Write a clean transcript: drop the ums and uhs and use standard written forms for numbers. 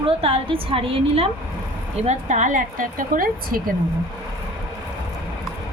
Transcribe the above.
পুরো তালটি ছাড়িয়ে নিলাম। এবার তাল একটা একটা করে ছেঁকে নেব।